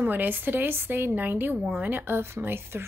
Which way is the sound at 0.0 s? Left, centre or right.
Right.